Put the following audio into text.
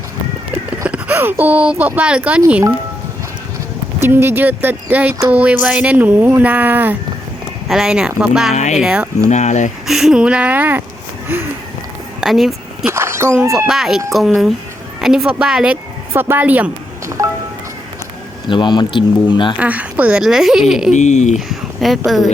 โอ้ฟอบบ้าหรือก้อนหิน กินเยอะๆจะได้โตไวๆนะหนูนา อะไรเนี่ยฟอบบ้าหายไปแล้ว หนูนาเลย หนูนะ อันนี้กรงฟอบบ้าอีกกรงหนึ่ง อันนี้ฟอบบ้าเล็กฟอบบ้าเหลี่ยม ระวังมันกินบูมนะ อ่ะ เปิดเลย ปิดดี ไม่เปิด